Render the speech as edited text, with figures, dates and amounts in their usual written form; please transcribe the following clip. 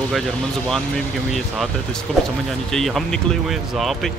होगा जर्मन ज़ुबान में भी, क्योंकि ये साथ है तो इसको भी समझ आनी चाहिए। हम निकले हुए हैं ज़ा पे।